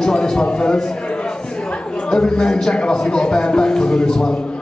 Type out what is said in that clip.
Try this one, fellas. Every man jack of us has got a bad back because of this one.